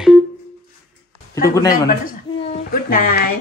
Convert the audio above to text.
Kitu good night भन। Good night.